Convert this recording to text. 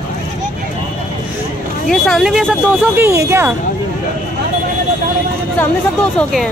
ये सामने भी सब 200 के ही है क्या? सामने सब 200 के हैं।